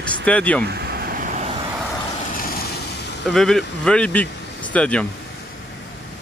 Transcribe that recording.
Stadium. A very, very big stadium.